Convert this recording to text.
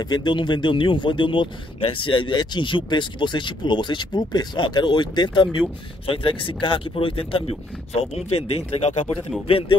Vendeu, não vendeu nenhum, vendeu no outro, né? Se atingir o preço que você estipulou, você estipulou o preço. Ah, eu quero 80 mil, só entrega esse carro aqui por 80 mil. Só vamos vender, entregar o carro por 80 mil. Vendeu.